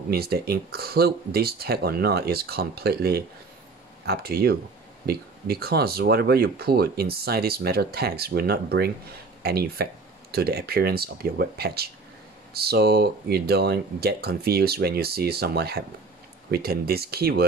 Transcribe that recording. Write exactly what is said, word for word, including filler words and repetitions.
Means that include this tag or not is completely up to you, Be- because whatever you put inside this meta text will not bring any effect to the appearance of your web page. So you don't get confused when you see someone have written this keyword.